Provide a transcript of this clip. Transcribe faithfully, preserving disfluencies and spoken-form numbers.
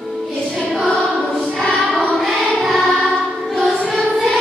Jeszcze komuś ta kometa do świącenia.